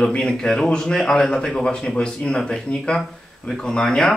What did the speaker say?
Odrobinkę różny, ale dlatego właśnie, bo jest inna technika wykonania.